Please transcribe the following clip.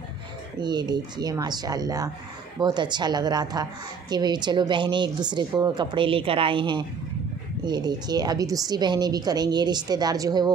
ये देखिए माशाअल्लाह बहुत अच्छा लग रहा था कि भाई चलो बहनें एक दूसरे को कपड़े लेकर आए हैं। ये देखिए अभी दूसरी बहनें भी करेंगे, रिश्तेदार जो है वो।